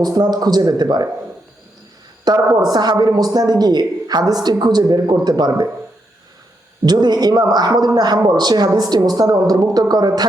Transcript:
মুসনাদ খুঁজে পেতে পারে। তারপর সাহাবীর মুসনাদে গিয়ে হাদিসটি খুঁজে বের করতে পারবে। যদি ইমাম আহমদ ইবনে হাম্বল সেই হাদিসটি মুসনাদে অন্তর্ভুক্ত করে।